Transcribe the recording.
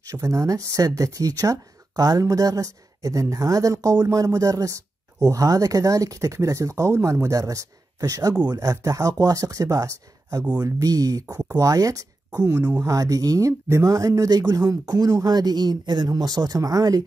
شوف هنا said the teacher، قال المدرس. إذا هذا القول مال المدرس، وهذا كذلك تكملة القول مال المدرس. فش أقول؟ أفتح أقواس اقتباس، أقول be quiet، كونوا هادئين. بما أنه دا يقول لهم كونوا هادئين، إذا هم صوتهم عالي.